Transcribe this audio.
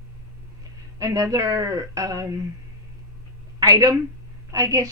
Another item, I guess